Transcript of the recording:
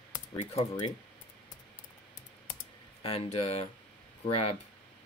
recovery and grab